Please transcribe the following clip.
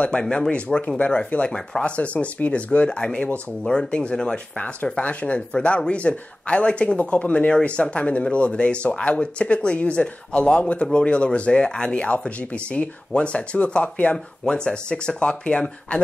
Like my memory is working better. I feel like my processing speed is good. I'm able to learn things in a much faster fashion. And for that reason, I like taking Bacopa Monnieri sometime in the middle of the day. So I would typically use it along with the Rhodiola Rosea and the Alpha GPC, once at 2 o'clock p.m., once at 6 o'clock p.m. And